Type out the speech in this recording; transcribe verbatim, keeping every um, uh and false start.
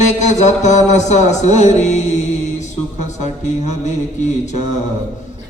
लेक जाताना सासरी, सुखासाठी हा लेकीच्या.